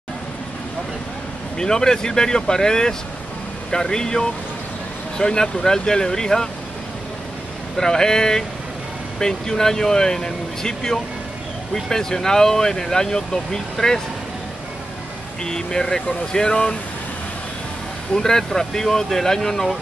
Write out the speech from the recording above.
Mi nombre es Silverio Paredes Carrillo, soy natural de Lebrija, trabajé 21 años en el municipio, fui pensionado en el año 2003 y me reconocieron un retroactivo del año